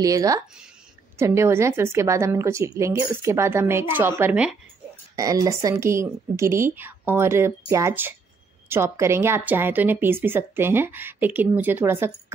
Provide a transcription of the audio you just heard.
लिएगा, ठंडे हो जाएं, फिर उसके बाद हम इनको छील लेंगे। उसके बाद हम एक चॉपर में लहसुन की गिरी और प्याज चॉप करेंगे। आप चाहें तो इन्हें पीस भी सकते हैं, लेकिन मुझे थोड़ा सा